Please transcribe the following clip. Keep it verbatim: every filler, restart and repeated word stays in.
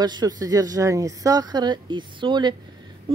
Большое содержание сахара и соли.